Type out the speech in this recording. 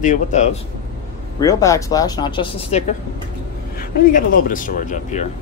Deal with those. Real backsplash, not just a sticker. And you got a little bit of storage up here.